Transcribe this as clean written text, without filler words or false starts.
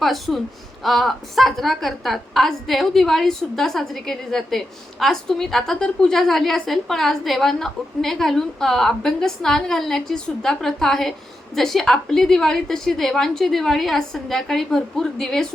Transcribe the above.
पासून साजरा करतात. आज देव दिवाळीसुद्धा साजरी केली जाते. आज तुम्ही आता तर पूजा झाली असेल, पण आज देवांना उटणे घालून अभ्यंग स्नान घालण्याची सुद्धा प्रथा आहे. जशी आपली दिवाळी तशी देवांची दिवाळी. आज संध्याकाळी भरपूर दिवे.